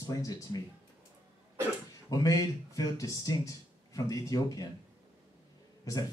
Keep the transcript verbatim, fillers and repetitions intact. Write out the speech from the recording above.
Explains it to me. What made Philip distinct from the Ethiopian was that.